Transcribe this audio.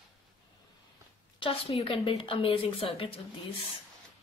Trust me, you can build amazing circuits with these.